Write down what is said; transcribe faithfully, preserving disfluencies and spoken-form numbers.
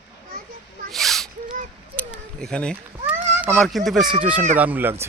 এখানে আমার কিন্তু বেশ সিচুয়েশনটা দারুণ লাগছে।